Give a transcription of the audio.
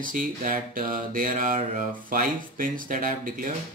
See that there are 5 pins that I have declared.